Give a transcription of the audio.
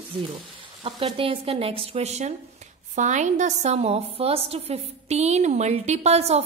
0। अब करते हैं इसका next question. Find the sum of first 15 multiples of